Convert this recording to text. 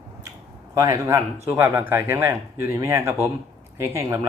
ขอให้ทุกท่านสุขภาพร่างกายแข็งแรง อยู่ดีมีแฮงครับผมเฮงๆลำ